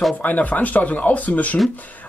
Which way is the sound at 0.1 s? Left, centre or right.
Left.